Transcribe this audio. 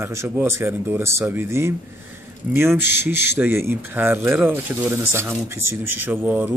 نخش رو باز کردیم، دور سابیدیم، میایم 6 تای این پره را که دوره مثل همون پیچیدیم 6 وارو.